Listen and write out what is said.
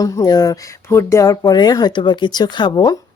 Food দেওয়ার পরে হয়তো বা কিছু খাবো।